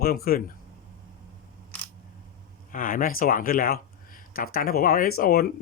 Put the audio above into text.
เพิ่มขึ้น เห็นไหมสว่างขึ้นแล้ว กลับกันถ้าผมเอา ISO